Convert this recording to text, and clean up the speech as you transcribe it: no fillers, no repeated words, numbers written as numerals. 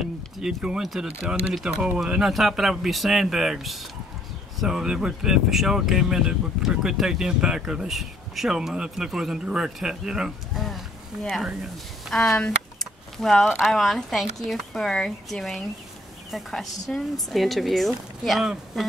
And you'd go into the underneath the hole, and on top of that would be sandbags. So it would, if a shell came in, it could take the impact of a shell if it wasn't a direct hit, you know. Yeah. Very good. Well, I want to thank you for doing the questions. The interview. Yeah.